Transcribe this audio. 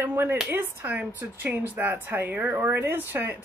And when it is time to change that tire, or it is